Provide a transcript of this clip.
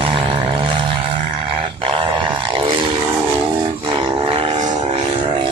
(no speech)